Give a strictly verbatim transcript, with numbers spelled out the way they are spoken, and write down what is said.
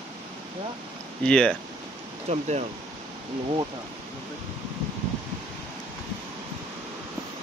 Yeah? Yeah. Jump down in the water.